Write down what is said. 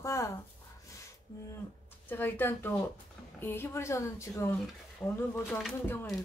제가 일단 또 이 히브리서는 지금 어느 버전 성경을